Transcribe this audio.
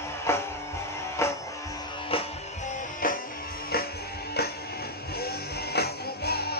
(no speech)